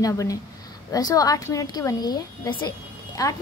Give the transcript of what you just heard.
ना बने। वैसे वो 8 मिनट की बन गई है। वैसे 8।